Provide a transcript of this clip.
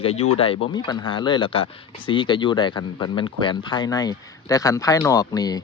ก็อยู่ได้บ่มีปัญหาเลยแล้วก็สีก็อยู่ได้คันเพิ่นแม่นแขวนภายใน แต่คันภายนอกนี่